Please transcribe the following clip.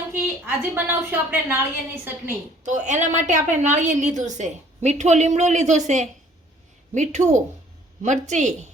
આજે બનાવશું આપણે નાળિયેરની ચટણી. તો એના માટે આપણે નાળિયેર લીધું છે, મીઠો લીમડો લીધો છે, મીઠું, મરચી.